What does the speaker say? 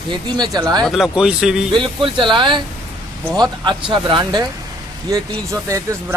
खेती में चलाएं, मतलब कोई से भी बिल्कुल चलाएं। बहुत अच्छा ब्रांड है ये 333।